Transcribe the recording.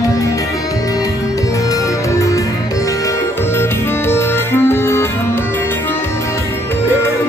(no speech)